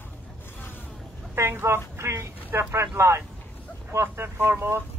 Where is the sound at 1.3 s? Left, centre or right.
Right.